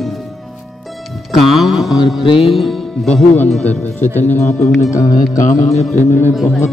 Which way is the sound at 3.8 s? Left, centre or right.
Left.